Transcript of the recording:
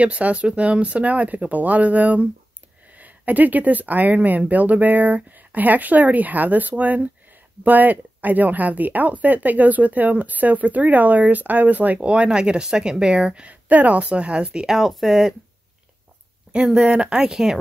Obsessed with them, so now I pick up a lot of them. I did get this Iron Man Build-A-Bear. I actually already have this one, but I don't have the outfit that goes with him. So for $3, I was like, why not get a second bear that also has the outfit? And then I can't